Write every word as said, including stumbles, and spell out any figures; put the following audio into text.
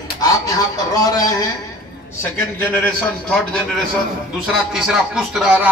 आप यहाँ पर रह रहे हैं, second generation, third generation, दूसरा तीसरा पुश्त रह रहा।